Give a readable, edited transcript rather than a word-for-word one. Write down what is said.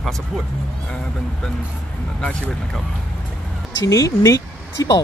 พาสปอร์ตเป็นในชีวิตนะครับ ทีนี้มิกที่บอก